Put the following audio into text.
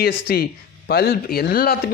GST, எல்லாத்துக்குமே.